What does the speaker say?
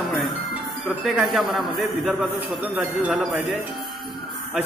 प्रत्येकाच्या मनामध्ये विदर्भाचं स्वतंत्र राज्य झालं पाहिजे.